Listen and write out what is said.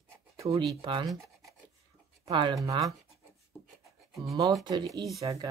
Tulipan, palma, motyl i zegar.